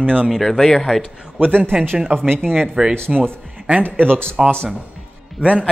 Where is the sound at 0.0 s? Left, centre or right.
Right.